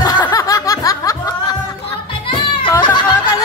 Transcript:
Kota na! Kota, kota.